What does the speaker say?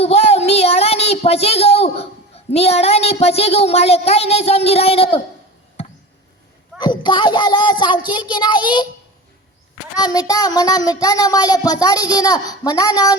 भाऊ, मी अडाणी पशी घेऊ, मी अडाणी पशी घेऊ, माले काही नाही समजी राहिलं. पण काय झालं सांगशील की नाही? मना मिठा, मना मिठा न माले फसाडी देणं मना नाव.